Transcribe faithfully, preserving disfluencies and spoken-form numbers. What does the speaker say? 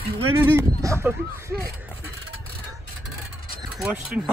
You win any? Oh, shit. Question.